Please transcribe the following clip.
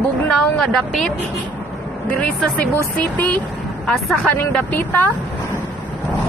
Bugnaw nga dapit diri sa Cebu City, asa kaning dapita?